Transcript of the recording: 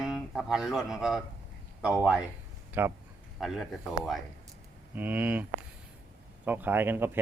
ถ้าพันธุ์ลวดมันก็โตไว ครับ พันธุ์เลือดจะโตไว อืม เขาขายกันก็แพ